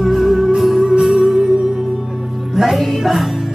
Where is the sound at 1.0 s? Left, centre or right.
Centre.